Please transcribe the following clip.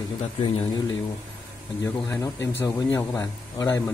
Chúng ta truyền nhận dữ liệu giữa con hai node MCU với nhau các bạn. Ở đây mình.